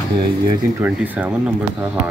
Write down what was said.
ये I think 27 number था। हाँ।